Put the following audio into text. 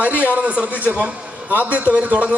വരിയാണെന്ന് ശ്രദ്ധിച്ചപ്പം ആദ്യത്തെ വരി തുടങ്ങുന്നത്.